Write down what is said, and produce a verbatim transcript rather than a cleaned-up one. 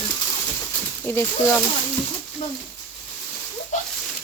มีแต่เครื่อง เบิ่ง